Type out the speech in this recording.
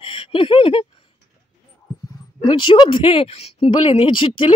Ну чё ты? Блин, я чуть телефон.